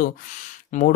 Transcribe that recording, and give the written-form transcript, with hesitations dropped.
3.